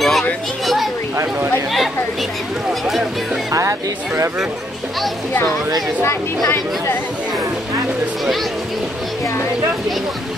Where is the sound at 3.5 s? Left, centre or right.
Right.